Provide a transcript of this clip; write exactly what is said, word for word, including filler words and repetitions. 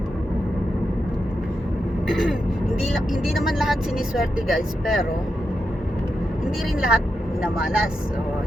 Hindi hindi naman lahat siniswerte, guys, pero hindi rin lahat minamalas. So,